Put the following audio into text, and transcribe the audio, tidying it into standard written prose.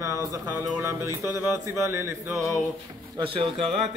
זכר לעולם בריתו דבר ציווה לאלף דור אשר קראת.